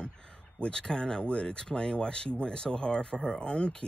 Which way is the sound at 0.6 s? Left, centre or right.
Left.